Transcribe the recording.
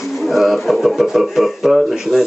Начинается.